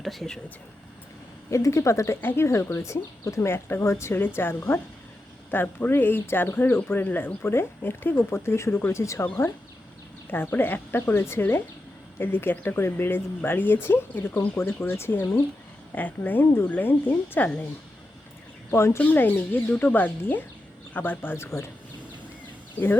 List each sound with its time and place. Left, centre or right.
0.0 s speech: centre
1.5 s speech: left
10.3 s speech: left
16.0 s speech: left
18.7 s speech: left
18.9 s speech: left